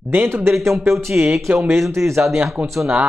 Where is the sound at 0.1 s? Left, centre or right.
Right.